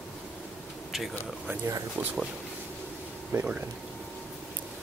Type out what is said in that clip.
这个环境还是不错的，没有人。